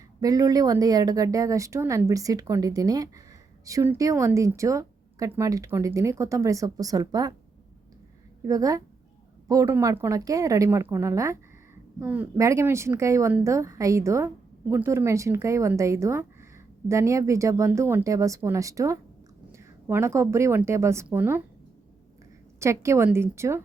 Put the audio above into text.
ಬೆಳ್ಳುಳ್ಳಿ ಒಂದು 2 ಗಡ್ಡೆ ಆಗಷ್ಟು ನಾನು ಬಿಡಿಸಿಟ್ಕೊಂಡಿದ್ದೀನಿ. ಶುಂಠಿ 1 ಇಂಚು ಕಟ್ ಮಾಡಿ ಇಟ್ಕೊಂಡಿದ್ದೀನಿ. ಕೊತ್ತಂಬರಿ ಸೊಪ್ಪು ಸ್ವಲ್ಪ. ಇವಾಗ ಪೌಡ್ರ್ ಮಾಡ್ಕೊಳಕ್ಕೆ ರೆಡಿ ಮಾಡ್ಕೊಳಲ್ಲ. ಬ್ಯಾಡಗಿ ಮೆಣಸಿನ್ಕಾಯಿ ಒಂದು 5, ಗುಂಟೂರು ಮೆಣಸಿನ್ಕಾಯಿ ಒಂದು 5, ಧನಿಯಾ ಬೀಜ ಬಂದು 1 ಟೇಬಲ್ ಸ್ಪೂನಷ್ಟು, ಒಣ ಕೊಬ್ಬರಿ 1 ಟೇಬಲ್ ಸ್ಪೂನು, ಚಕ್ಕೆ 1 ಇಂಚು.